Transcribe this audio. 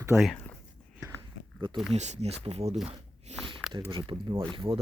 Tutaj, tylko to nie z powodu tego, że podmyła ich woda.